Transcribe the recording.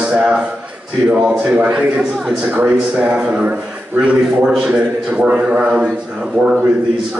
Staff to you all too. I think it's a great staff, and I'm really fortunate to work with these.